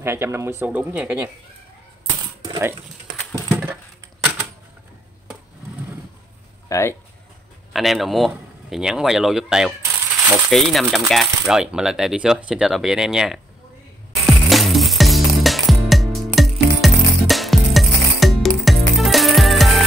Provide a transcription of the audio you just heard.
250 xu đúng nha cả nhà. Đấy. Đấy. Anh em nào mua thì nhắn qua Zalo giúp Tèo. 1 kg 500k. Rồi, mình là Tèo Từ Xưa, xin chào tạm biệt anh em nha.